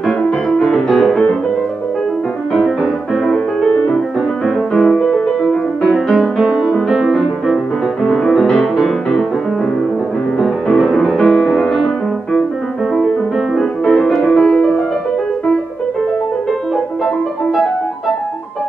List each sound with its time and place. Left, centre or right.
0.2 s music: centre
2.5 s music: centre
3.7 s music: left
4.7 s music: centre
10.4 s music: centre
13.6 s music: centre